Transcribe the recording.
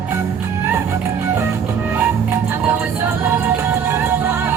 I'm going solo, lo, lo, lo, lo, lo.